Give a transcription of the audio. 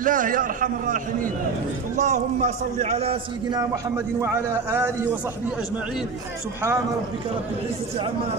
الله يا أرحم الراحمين. اللهم صل على سيدنا محمد وعلى آله وصحبه أجمعين. سبحان ربك رب العزة عما.